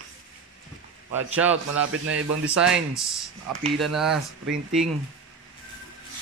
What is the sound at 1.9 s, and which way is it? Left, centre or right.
Speech, right.